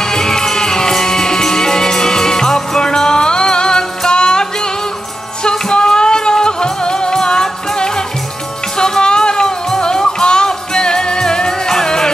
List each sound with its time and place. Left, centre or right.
0.0 s music: centre